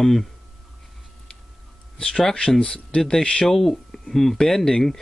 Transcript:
instructions did they show bending.